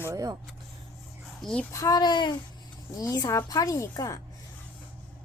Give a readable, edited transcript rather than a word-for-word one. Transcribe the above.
거예요. 2 8에 2 4 8이니까.